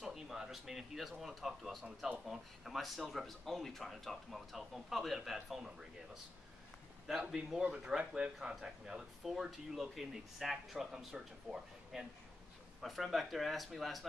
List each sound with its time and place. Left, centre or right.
0.0 s speech: centre
7.1 s a man's voice: centre
8.4 s speech: centre